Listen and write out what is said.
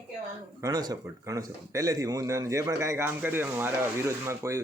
ઘણો સપોર્ટ, ઘણો સપોર્ટ. પહેલેથી હું જે પણ કાંઈ કામ કર્યું એમાં મારા વિરોધમાં કોઈ.